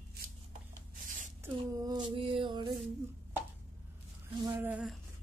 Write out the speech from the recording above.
तो अभी ये और हमारा।